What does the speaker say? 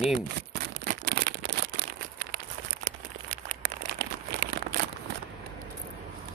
Niin.